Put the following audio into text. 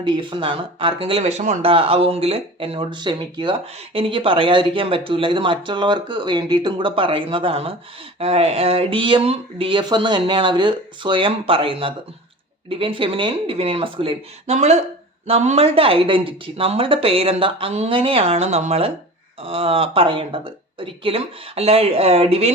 DF എന്നാണ്. ആർക്കെങ്കിലും വിഷമം ഉണ്ടാവുമെങ്കിൽ എന്നോട് ക്ഷമിക്കുക, എനിക്ക് പറയാതിരിക്കാൻ പറ്റൂല. ഇത് മറ്റുള്ളവർക്ക് വേണ്ടിയിട്ടും കൂടെ പറയുന്നതാണ്. DM DF എന്ന് തന്നെയാണ് അവർ സ്വയം പറയുന്നത്. Divine feminine, divine masculine. നമ്മൾ നമ്മളുടെ ഐഡൻറ്റിറ്റി, നമ്മളുടെ പേരെന്താ, അങ്ങനെയാണ് നമ്മൾ പറയേണ്ടത്. ഒരിക്കലും അല്ല ഡിവൈൻ.